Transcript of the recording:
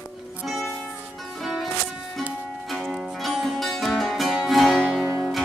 (no speech)